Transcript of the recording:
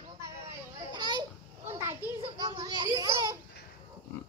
Con tài tí dụng không?